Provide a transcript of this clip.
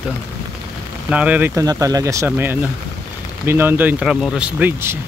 Ito. Naririto na talaga sa may ano, Binondo Intramuros Bridge.